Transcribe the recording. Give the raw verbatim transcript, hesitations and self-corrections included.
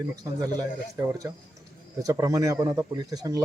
नुकसान झालेलं आहे रस्त्यावरच्या, त्याच्याप्रमाणे आपण आता पोलीस स्टेशनला.